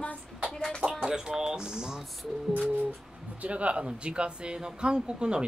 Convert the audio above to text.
お願いします。お願いします。うまそう。こちらが自家製の韓国海苔。